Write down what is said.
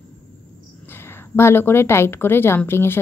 ভালো করে টাইট করে জাম্পরিংয়ের সাথে।